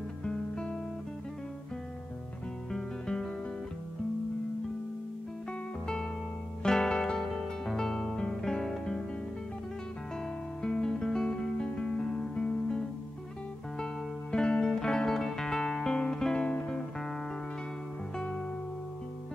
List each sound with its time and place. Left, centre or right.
0.2 s music: centre
2.7 s music: centre
6.6 s music: centre
10.6 s music: centre
14.3 s music: centre